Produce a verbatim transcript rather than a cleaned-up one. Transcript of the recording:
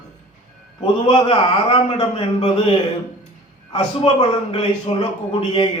பொதுவாக ஆறாம் இடம் என்பது அசுப பலன்களை சொல்லக்கூடிய.